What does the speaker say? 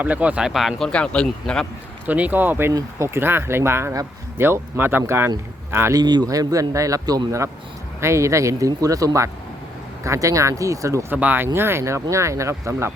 แล้วก็สายพานค่อนข้างตึงนะครับ ตัวนี้ก็เป็น 6.5 แรงม้านะครับ เดี๋ยวมาทำการ รีวิวให้เพื่อนๆได้รับชมนะครับ ให้ได้เห็นถึงคุณสมบัติ การใช้งานที่สะดวกสบายง่ายนะครับง่ายนะครับสำหรับ